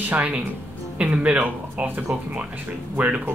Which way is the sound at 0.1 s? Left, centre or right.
Right.